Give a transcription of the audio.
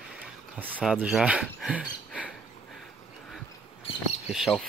Cansado já. Fechar o